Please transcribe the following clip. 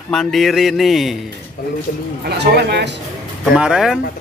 Mandiri nih. Anak soleh, Mas. Kemarin?